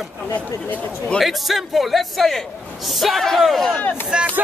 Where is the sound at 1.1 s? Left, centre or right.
Centre.